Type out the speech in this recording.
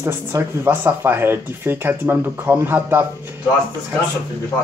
Das Zeug wie Wasser verhält. Die Fähigkeit, die man bekommen hat, da... Du hast das gerade schon viel.